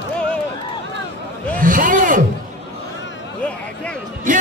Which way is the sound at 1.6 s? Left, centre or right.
Right.